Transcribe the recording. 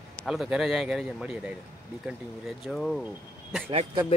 હાલો તો ઘરે જાય, ઘરે જઈને મળીએ ડાયરેક્ટ. બી કન્ટિન્યુ રહેજો. લાઈક કરી.